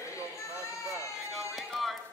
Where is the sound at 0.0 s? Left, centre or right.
Left.